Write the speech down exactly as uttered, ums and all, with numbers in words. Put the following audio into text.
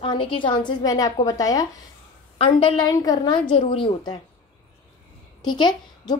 आने के चांसेस मैंने आपको बताया, अंडरलाइन करना ज़रूरी होता है, ठीक है। जो।